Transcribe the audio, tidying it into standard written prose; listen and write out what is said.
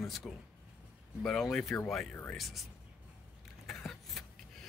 In school. But only if you're white, you're racist.